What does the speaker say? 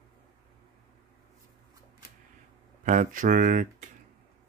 Patrick.